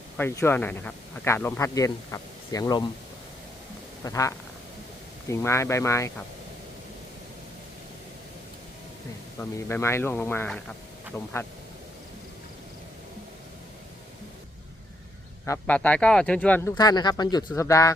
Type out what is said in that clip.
ค่อยชั่วหน่อยนะครับ อากาศลมพัดเย็นครับ เสียงลม ปะทะ กิ่งไม้ใบไม้ครับ นี่ก็มีใบไม้ร่วงลงมานะครับ ลมพัด ครับป่าตายก็เชิญชวนทุกท่านนะครับวันหยุดสุดสัปดาห์